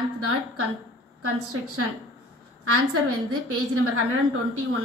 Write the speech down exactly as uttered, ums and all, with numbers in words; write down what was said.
Lanthanide con construction. Answer வந்து page number hundred and twenty one.